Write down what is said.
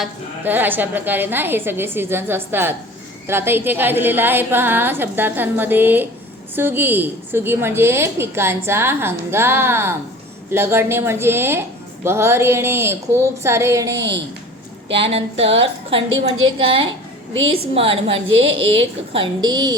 तर अशा प्रकारे ना हे सगळे सीझन्स असतात. तर आता इथे काय दिलेलं आहे पहा शब्दार्थांमध्ये. सुगी, सुगी म्हणजे पिकांचा हंगाम. लगडणे म्हणजे बहर येणे, खूप सारे येणे. त्यानंतर खंडी म्हणजे काय? 20 मण म्हणजे एक खंडी.